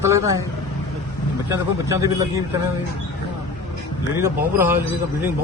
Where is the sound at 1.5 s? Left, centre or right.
Centre.